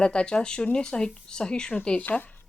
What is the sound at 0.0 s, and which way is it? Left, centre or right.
Speech, left.